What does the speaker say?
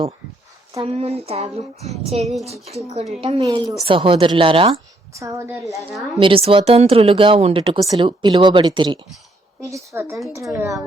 తమ్మును తాము ఛేదించుకొనుట మేలు. సహోదరులారా, సహోదరులారా, మీరు స్వతంత్రులుగా ఉండుటకు పిలువబడితిరి. మీరు స్వతంత్రులుగా.